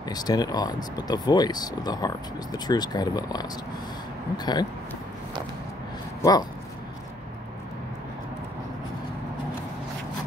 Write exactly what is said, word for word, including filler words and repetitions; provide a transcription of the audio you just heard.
May stand at odds, but the voice of the heart is the truest guide of at last. Okay. Well.